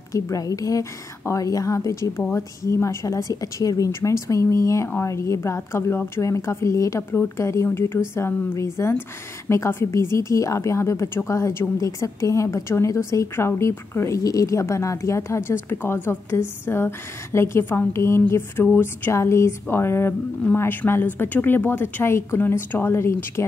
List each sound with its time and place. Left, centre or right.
0.1 s a woman's voice: left